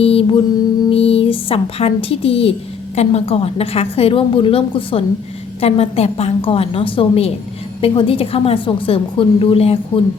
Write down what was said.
บุญมีสัมพันธ์ที่ดีกันมาก่อนนะคะ เคยร่วมบุญร่วมกุศลกันมาแต่ปางก่อนเนาะ soulmate เป็นคนที่จะเข้ามาส่งเสริมคุณดูแลคุณ